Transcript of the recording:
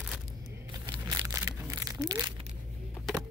This is awesome.